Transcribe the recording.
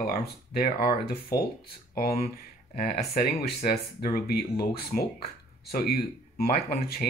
Alarms, they are default on a setting which says there will be low smoke. So you might want to change.